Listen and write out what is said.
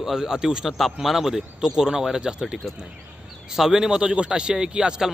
अतिउष्ण तापमानामध्ये तो corona virus जास्त टिकत नाही. सहावी आणि महत्त्वाची गोष्ट अशी आहे की आजकाल